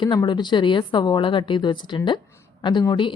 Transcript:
നമ്മളൊരു ചെറിയ സവോള കട്ട് ചെയ്ത് വെച്ചിട്ടുണ്ട്, അതും കൂടി.